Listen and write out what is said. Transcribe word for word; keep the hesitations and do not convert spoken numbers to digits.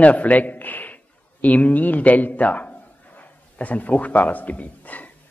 Fleck im Nildelta. Das ist ein fruchtbares Gebiet.